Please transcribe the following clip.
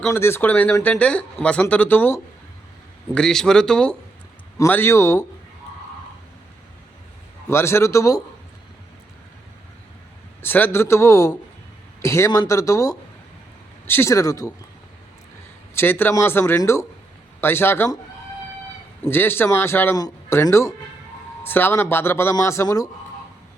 తీసుకోవడం ఏంటంటే వసంత ఋతువు, గ్రీష్మ ఋతువు మరియు వర్ష ఋతువు, శరద్ ఋతువు, హేమంత ఋతువు, శిశిర ఋతువు. చైత్రమాసం 2, వైశాఖం, జ్యేష్ఠమాషాఢం 2, శ్రావణ భాద్రపద మాసములు.